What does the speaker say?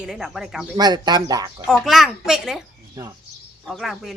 เลยเหรอบ่ได้กลับเลย มาตามดากก่อน ออกล่างเป๊ะเลย เนาะ ออกล่างเป๊ะ